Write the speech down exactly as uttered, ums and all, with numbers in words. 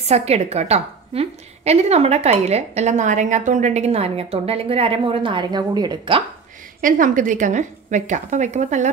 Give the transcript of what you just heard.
ആക്കി എടുക്കുക കേട്ടോ. എന്നിട്ട് നമ്മുടെ കയ്യിൽ നല്ല നാരങ്ങാത്തോണ്ടുണ്ടെങ്കിൽ നാരങ്ങാത്തോണ്ട്, അല്ലെങ്കിൽ ഒരു അരമുറി നാരങ്ങ കൂടി എടുക്കാം. എന്നിട്ട് നമുക്കിതിലേക്ക് അങ്ങ് വെക്കാം. അപ്പോൾ വെക്കുമ്പോൾ നല്ല